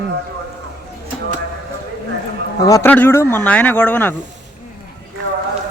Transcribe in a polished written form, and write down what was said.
అది వస్తున్నాడు చూడు, మొన్న ఆయన గొడవ నాకు.